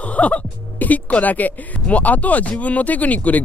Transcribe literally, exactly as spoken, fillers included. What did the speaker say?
いっこだけ。もうあとは自分のテクニックで。